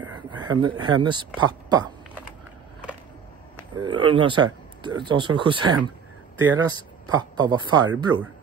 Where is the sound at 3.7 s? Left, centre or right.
Centre.